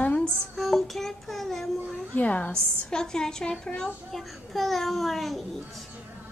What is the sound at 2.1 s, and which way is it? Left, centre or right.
Speech, left.